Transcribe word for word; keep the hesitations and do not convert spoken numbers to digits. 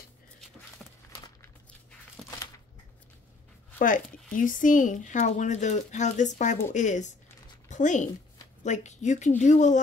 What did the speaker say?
But you've seen how one of the how this Bible is plain. Like, you can do a lot.